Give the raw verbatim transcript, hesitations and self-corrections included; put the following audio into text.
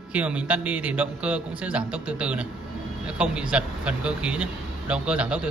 Khi mà mình tắt đi thì động cơ cũng sẽ giảm tốc từ từ này, sẽ không bị giật phần cơ khí nhé. Động cơ giảm tốc từ.